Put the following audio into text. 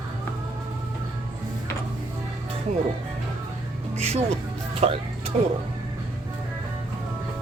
통으로, 큐브 스타일 통으로.